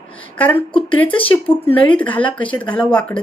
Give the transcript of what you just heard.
कारण कुत्र्याचं शेपूट नळीत घाला, कशेत घाला, वाकडं.